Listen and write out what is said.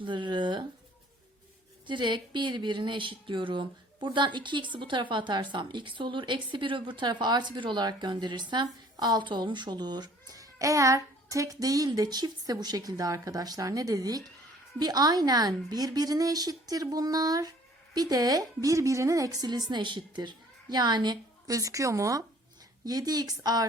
Direkt birbirine eşitliyorum. Buradan 2x'i bu tarafa atarsam x olur. Eksi 1 öbür tarafa artı 1 olarak gönderirsem 6 olmuş olur. Eğer tek değil de çiftse bu şekilde arkadaşlar ne dedik? Bir aynen birbirine eşittir bunlar. Bir de birbirinin eksilisine eşittir. Yani gözüküyor mu? 7x.